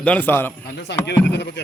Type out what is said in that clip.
ഇതാണ് സാധനം. നല്ല സംഖ്യ വരുന്നുണ്ട്.